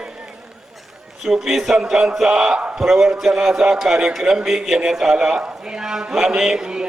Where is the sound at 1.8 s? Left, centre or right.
Centre.